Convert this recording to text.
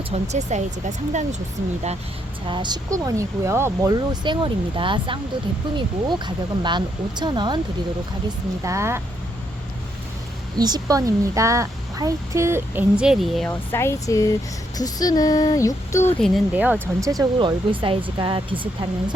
전체 사이즈가 상당히 좋습니다. 자, 19번이고요. 멀로 쌩얼입니다. 쌍두 대품이고 가격은 15,000원 드리도록 하겠습니다. 20번입니다. 화이트 엔젤이에요. 사이즈 두수는 6두 되는데요. 전체적으로 얼굴 사이즈가 비슷하면서.